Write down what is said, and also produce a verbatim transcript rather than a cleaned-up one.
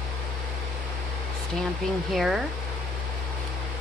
Stamping here.